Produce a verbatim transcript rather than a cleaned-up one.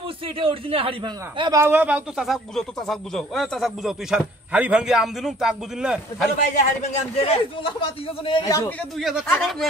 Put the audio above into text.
বুঝছি এটা অরিজিনাল হাড়ি ভাঙা। এ বাবু, এ বাবু, তো চাচাক বুঝাও, তো চাচাক বুঝাও, এ চাচাক বুঝাও, তুই সার হাড়ি ভাঙ্গি আম দিলুম তাক বুঝিল না। চলো ভাই, হাড়ি ভাঙ্গা আম দে। এই জোলা বাতি এই আম দুই হাজার টাকা।